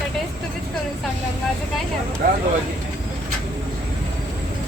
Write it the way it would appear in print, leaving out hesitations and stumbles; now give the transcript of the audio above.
Taste तुम्हीच करून सांगणार, माझं काय नाही. काय म्हणतो बाकी?